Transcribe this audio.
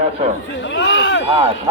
হ্যাঁ।